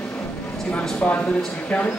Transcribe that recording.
T minus 5 minutes and counting.